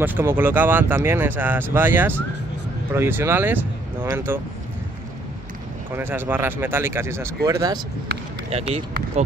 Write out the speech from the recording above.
Vemos cómo colocaban también esas vallas provisionales, de momento con esas barras metálicas y esas cuerdas, y aquí